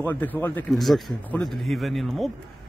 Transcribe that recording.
Tuɣal-d akken, teqqel-d lhiba-nni n lMOB.